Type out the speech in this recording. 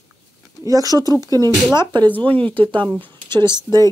Якщо трубки не взяла, передзвонюйте там через деякий.